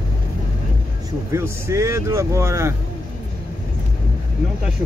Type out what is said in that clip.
Choveu cedo, agora não tá chovendo.